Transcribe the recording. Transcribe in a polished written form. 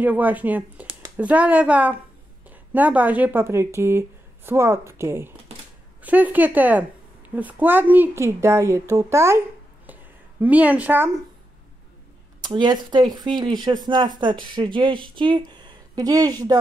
Właśnie zalewa na bazie papryki słodkiej. Wszystkie te składniki daję tutaj. Mieszam. Jest w tej chwili 16:30. Gdzieś do